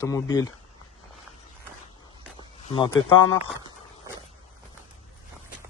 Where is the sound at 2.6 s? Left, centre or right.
Centre.